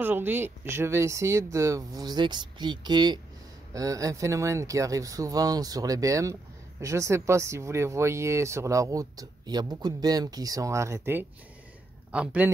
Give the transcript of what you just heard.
Aujourd'hui, je vais essayer de vous expliquer un phénomène qui arrive souvent sur les BM. Je ne sais pas si vous les voyez sur la route, il y a beaucoup de BM qui sont arrêtés. En plein